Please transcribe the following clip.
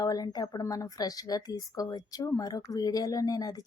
కావాలంటే అప్పుడు మనం ఫ్రెష్గా తీసుకోవచ్చు. మరొక వీడియోలో నేను అది.